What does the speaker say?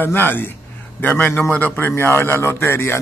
A nadie. Deme el número premiado de la lotería.